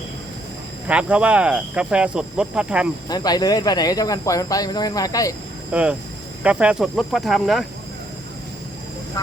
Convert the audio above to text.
ถามเขาว่ากาแฟสดรสพระธรรม นั่นไปเลยไปไหนก็เจ้ากันปล่อยมันไปไม่ต้องให้มันมาใกล้ เออ กาแฟสดรสพระธรรมนะ